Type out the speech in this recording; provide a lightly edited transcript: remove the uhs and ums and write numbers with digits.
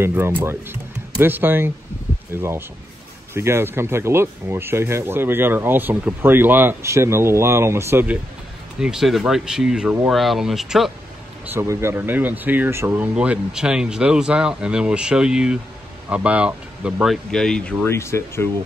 And drum brakes. This thing is awesome. So you guys come take a look and we'll show you how it works. So we got our awesome Capri light shedding a little light on the subject. You can see the brake shoes are wore out on this truck. So we've got our new ones here. So we're gonna go ahead and change those out, and then we'll show you about the brake gauge reset tool.